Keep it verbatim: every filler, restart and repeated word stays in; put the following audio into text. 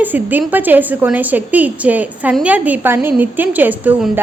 సిద్ధింప చేసుకునే శక్తి ఇచ్చే సంధ్యా దీపాన్ని నిత్యం చేస్తూ ఉండాలి.